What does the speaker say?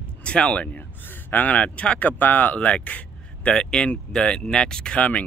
Telling you, I'm gonna talk about like the next coming.